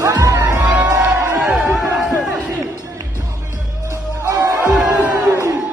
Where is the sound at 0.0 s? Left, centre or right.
Right.